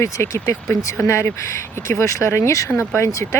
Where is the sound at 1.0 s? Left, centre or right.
Left.